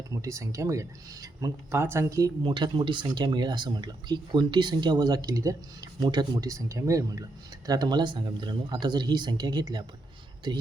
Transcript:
मोठी संख्या मिळेल. मग 5 अंकी मोठ्यात मोठी संख्या मिळेल असं म्हटलं की कोणती संख्या वजा केली तर मोठ्यात मोठी संख्या मिळेल म्हटलं. तर आता मला सांगा मित्रांनो, आता जर ही संख्या घेतली आपण तर ही.